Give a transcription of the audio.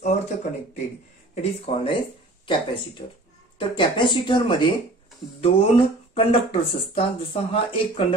Earth connected, it is called as capacitor. तर कॅपॅसिटरमध्ये दोन conductors असतात, जसा हा एक कंडक्टर.